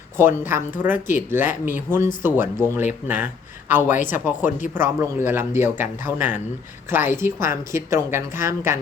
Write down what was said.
คนทำธุรกิจและมีหุ้นส่วนวงเล็บนะ เอาไว้เฉพาะคนที่พร้อมลงเรือลำเดียวกันเท่านั้น ใครที่ความคิดตรงกันข้ามกัน